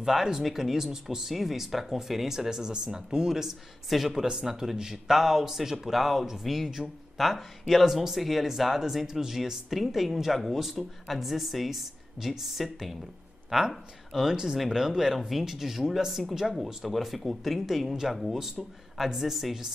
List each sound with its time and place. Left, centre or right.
0.0 s speech: centre
2.7 s speech: right; by 4.1 s centre
4.1 s speech: right
14.6 s speech: centre
14.9 s speech: centre
15.1 s speech: centre
18.9 s speech: centre